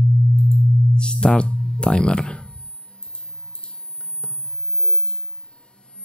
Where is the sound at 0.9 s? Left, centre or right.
Left.